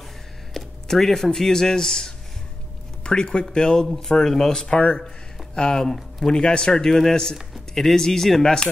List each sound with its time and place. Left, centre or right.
0.5 s a sound: centre
0.9 s speech: centre
4.6 s speech: left